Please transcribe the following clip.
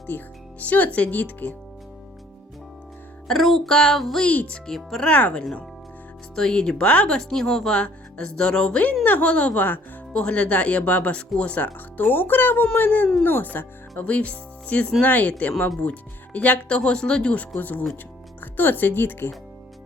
Тих. Що це, дітки? Рукавички, правильно. Стоїть баба снігова, здоровинна голова, поглядає баба скоса. Хто украв у мене носа? Ви всі знаєте, мабуть, як того злодюжку звуть. Хто це, дітки?